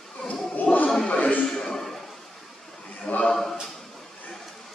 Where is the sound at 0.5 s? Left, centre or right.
Left.